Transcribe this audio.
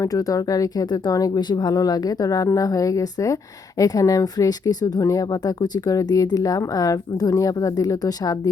Tomato তরকারি খেতে তো অনেক বেশি ভালো লাগে। তো রান্না হয়ে গেছে। এখানে আমি ফ্রেশ কিছু ধনিয়া পাতা কুচি করে দিয়ে দিলাম। আর ধনিয়া পাতা দিলে তো স্বাদ।